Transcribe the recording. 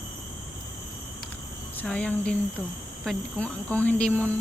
Sayang din to. Kung hindi mo.